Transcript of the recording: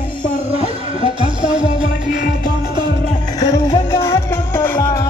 ಕಾಂತವ ಒಳಗಿನ ಬಂಬರ ಬರುವಂಗ ಕಾಂತಲ್ಲ.